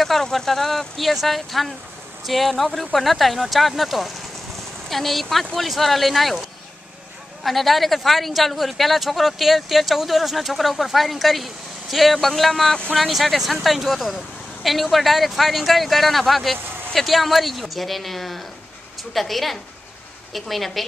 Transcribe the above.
દેકારો કરતા હતા. PSI than જે નોકરી ઉપર નહોતા, એનો ચાર્જ નહોતો, અને એ 5 પોલીસવાળા લઈને આવ્યો અને ડાયરેક્ટ ફાયરિંગ ચાલુ કર્યું. પહેલાં છોકરો 13-14 વર્ષના છોકરા ઉપર ફાયરિંગ કરી, જે બંગલામાં ખૂણાની સાથે સંતાઈને જોતો હતો, એની ઉપર ડાયરેક્ટ ફાયરિંગ કરી ગળાના ભાગે, તે ત્યાં મરી ગયો. જ્યારે એને છૂટા કર્યા ને એક મહિના પહેલાં.